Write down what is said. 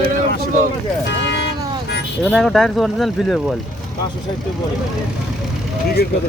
এখানে এখন direct original বিলের বল। 560 বল।